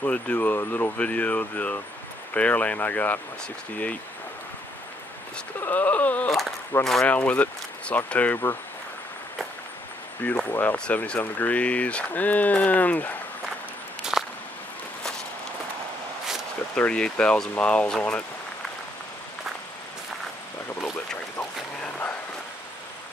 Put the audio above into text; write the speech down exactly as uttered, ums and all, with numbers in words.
I'm gonna do a little video of the Fairlane I got, my sixty-eight. Just uh, run around with it. It's October. Beautiful out, seventy-seven degrees, and it's got thirty-eight thousand miles on it. Back up a little bit, try to get the whole thing in.